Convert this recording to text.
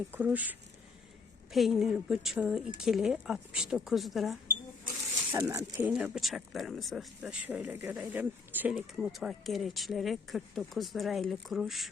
Kuruş. Peynir bıçağı ikili 69 lira. Hemen peynir bıçaklarımızı da şöyle görelim. Çelik mutfak gereçleri 49 lira 50 kuruş.